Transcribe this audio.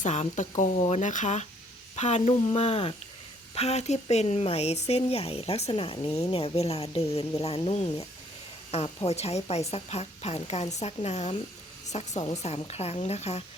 3 ตะกอนะคะ ผ้านุ่มมาก ผ้าที่เป็นไหมเส้นใหญ่ลักษณะนี้เนี่ยเวลาเดินเวลานุ่งเนี่ย พอใช้ไปสักพักผ่านการซักน้ำสัก 2-3 ครั้งนะคะ